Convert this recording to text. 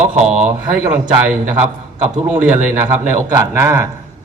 ก็ขอให้กำลังใจนะครับกับทุกโรงเรียนเลยนะครับ ในโอกาสหน้า